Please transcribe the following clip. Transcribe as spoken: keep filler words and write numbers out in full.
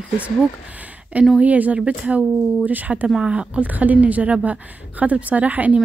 الفيسبوك انه هي جربتها ونجحت معها، قلت خليني نجربها، خاطر بصراحة اني.